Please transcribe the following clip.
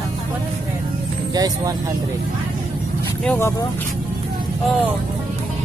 100. Guys, 100. Niyo ka bro? Oo.